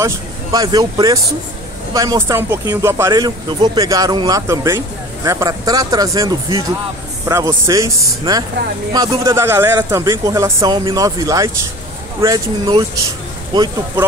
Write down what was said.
Vai ver o preço, vai mostrar um pouquinho do aparelho. Eu vou pegar um lá também, né, para estar trazendo vídeo para vocês, né? Uma dúvida da galera também com relação ao Mi 9 Lite, Redmi Note 8 Pro.